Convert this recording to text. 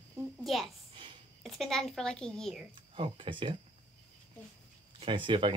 Yes. It's been done for like a year. Oh, can I see it? Yeah. Can I see if I can